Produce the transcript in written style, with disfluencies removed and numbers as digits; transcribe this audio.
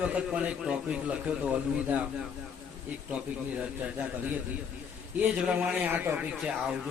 વખત પણ એક ટોપિક લખ્યો તો અલવિદા, એક ટોપિકની ચર્ચા કરી હતી. એ જ પ્રમાણે આ ટોપિક છે આવજો.